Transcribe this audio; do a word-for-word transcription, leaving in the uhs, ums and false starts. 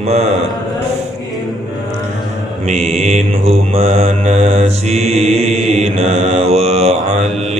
Minhu ma nasina wa.